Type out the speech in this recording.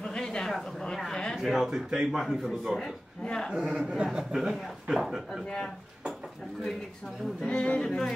Geen achtergrond, hè? Ik zeg altijd, thee mag niet van de dokter. Ja. Ja, daar kun je niks aan doen. Nee, dat kun je.